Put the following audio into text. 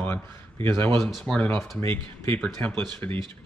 On because I wasn't smart enough to make paper templates for these to